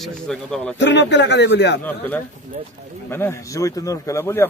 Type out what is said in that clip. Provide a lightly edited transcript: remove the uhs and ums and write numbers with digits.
Sizga xudo xohlasa. Тренировка lar qalay bo'lyapti? Тренировка lar. Mana живой тренировка lar bo'lyapti.